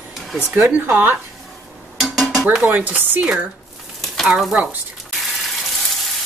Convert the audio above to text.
Is good and hot. We're going to sear our roast.